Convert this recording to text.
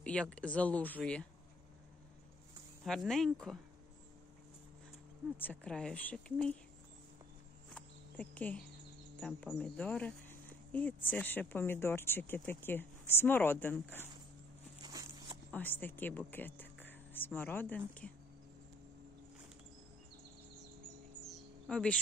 Як залужує. Гарненько. Ну, це краюшек мій. Такий. Там помідори. І це ще помідорчики такі. Смородинка. Ось такий букетик смородинки.